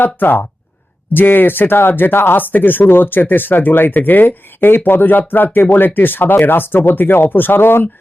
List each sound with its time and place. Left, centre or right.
0.0 s speech: left